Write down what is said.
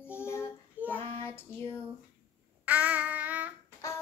What you are.